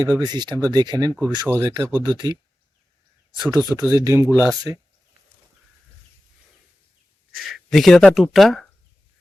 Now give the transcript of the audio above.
এভাবে সিস্টেমটা দেখে নেন, খুবই সহজ একটা পদ্ধতি। ছোট ছোট যে ডিমগুলো আছে, দেখি দাদা টুপটা।